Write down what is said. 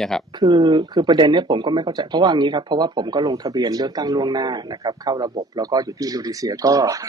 ครับ คือประเด็นเนี้ยผมก็ไม่เข้าใจเพราะว่าอย่างนี้ครับเพราะว่าผมก็ลงทะเบียนเลือกตั้งล่วงหน้านะครับเข้าระบบแล้วก็อยู่ที่อินโดนีเซียก็